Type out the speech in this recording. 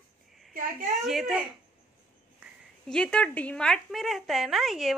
क्या क्या है? ये तो डीमार्ट में रहता है ना ये।